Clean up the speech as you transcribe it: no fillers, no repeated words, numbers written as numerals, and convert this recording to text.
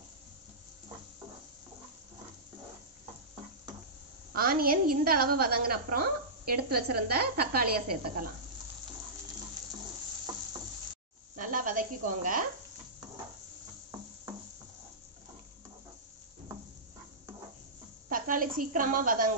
Onion இந்த அளவு வதங்கின அப்புறம் எடுத்து வச்சிருந்த தக்காளியை சேர்த்துக்கலாம். நல்லா வதக்கிக்கோங்க. தக்காளி சீக்கிரமா வதங்கும்.